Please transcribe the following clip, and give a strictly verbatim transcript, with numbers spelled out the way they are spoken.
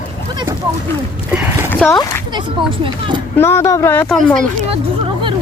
Tutaj sobie połóżmy. Co? Tutaj sobie połóżmy. No dobra, ja tam mam. Ma dużo rowerów.